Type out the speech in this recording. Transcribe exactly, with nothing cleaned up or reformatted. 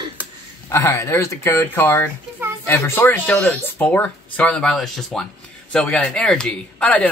Alright, there's the code card. And for Sword and Shield, it's four. Scarlet and Violet, it's just one. So we got an energy, unidentified.